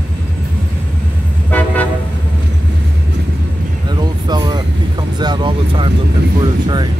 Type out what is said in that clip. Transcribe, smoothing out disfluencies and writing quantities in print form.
That old fella, he comes out all the time looking for the train.